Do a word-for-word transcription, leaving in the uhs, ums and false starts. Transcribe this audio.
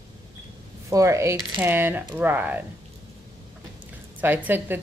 for a tan rod. So I took the